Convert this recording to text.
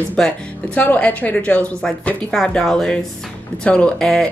But the total at Trader Joe's was like $55. The total at